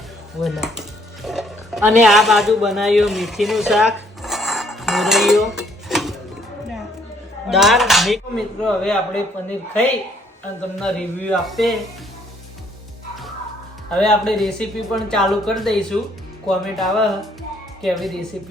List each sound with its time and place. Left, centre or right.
0.4 s speech: centre
7.5 s speech: centre
10.8 s speech: centre
13.9 s speech: centre